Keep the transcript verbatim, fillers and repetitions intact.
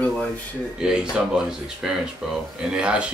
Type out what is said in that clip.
Real life shit. Yeah, he's talking about his experience, bro. And it actually.